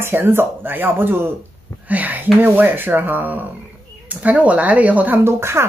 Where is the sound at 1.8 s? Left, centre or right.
Right.